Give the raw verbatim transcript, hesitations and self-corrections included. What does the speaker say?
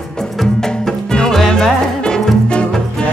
Nou renmen pou tout.